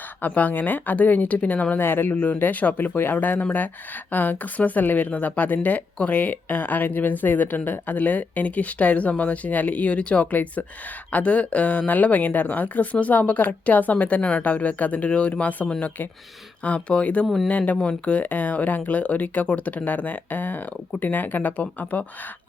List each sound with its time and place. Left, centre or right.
0.2 s speech: left
1.8 s speech: left
16.6 s speech: left
17.2 s speech: centre
17.5 s speech: left